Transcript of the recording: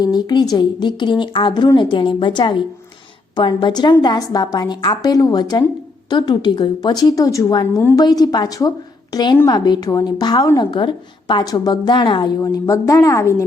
નીકળી જઈ દીકરીની આબરૂને તેણે બચાવી, પણ બજરંગદાસ બાપાને આપેલું વચન તો તૂટી ગયું. પછી તો જુવાન મુંબઈથી પાછો ટ્રેનમાં બેઠો અને ભાવનગર પાછો બગદાણા આવ્યો અને બગદાણા આવીને.